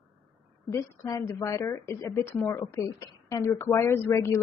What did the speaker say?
This plant divider is a bit more opaque and requires regular